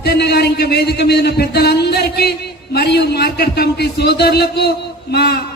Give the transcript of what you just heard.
సత్యన్న గారు ఇంకా వేదిక మీద ఉన్న పెద్దలందరికీ మరియు మార్కెట్ కమిటీ సోదరులకు, మా